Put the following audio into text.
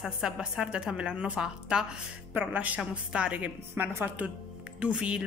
Sta bastardata me l'hanno fatta, però lasciamo stare che mi hanno fatto due film.